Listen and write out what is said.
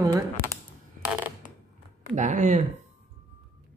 Luôn á. Đã nha.